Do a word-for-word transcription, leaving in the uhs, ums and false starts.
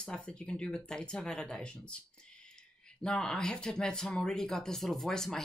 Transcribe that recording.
Stuff that you can do with data validations. Now, I have to admit, I'm already got this little voice in my